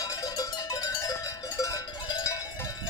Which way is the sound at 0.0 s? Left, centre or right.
Left.